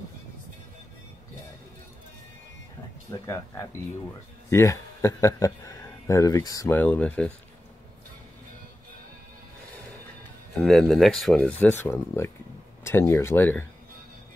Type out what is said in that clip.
Daddy. Look how happy you were. Yeah. I had a big smile on my face. And then the next one is this one, like 10 years later.